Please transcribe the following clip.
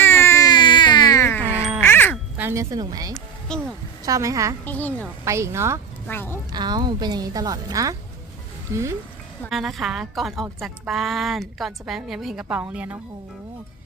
แฟมิลี่ค่ะ ไปโรงเรียนสนุกไหม ไม่หนุก ชอบไหมคะ ไม่หนุก ไปอีกเนาะ ไหม เอาเป็นอย่างนี้ตลอดเลยนะ หืมมานะคะ ก่อนออกจากบ้าน ก่อนจะไปโรงเรียนไปเห็นกระเป๋าโรงเรียนโอ้โห